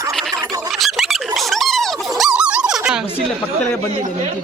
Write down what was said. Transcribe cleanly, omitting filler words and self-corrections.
Bus ಇಲ್ಲೇ ಪಕ್ಕದಲ್ಲೇ ಬಂದಿದೆ, ನಿಂತಿದೆ.